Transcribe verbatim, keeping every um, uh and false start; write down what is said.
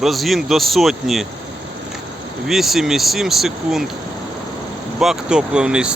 Розгін до сотні вісім і сім секунд. Бак топливний.